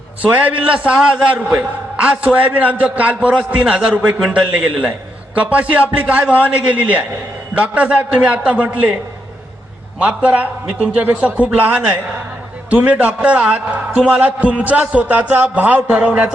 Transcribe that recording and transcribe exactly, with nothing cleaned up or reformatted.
सोयाबीनला सहा हजार रुपये. आज सोयाबीन आमचं काल परवाच तीन हजार रुपये क्विंटलने गेलेलं आहे. कपाशी आपली काय भावाने गेलेली आहे? डॉक्टर साहेब, तुम्ही आता म्हटले, माफ करा, मी तुमच्यापेक्षा खूप लहान आहे, तुम्ही डॉक्टर आहात, तुम्हाला तुमचा स्वतःचा भाव ठरवण्याचा.